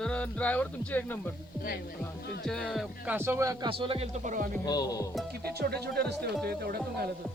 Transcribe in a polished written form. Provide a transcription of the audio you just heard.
तर ड्रायव्हर तुमचे एक नंबर. त्यांचे कासवला गेलतो परवा आम्ही. हो हो. किती छोटे छोटे रस्ते होते, तेवढ्यातून घालत होते.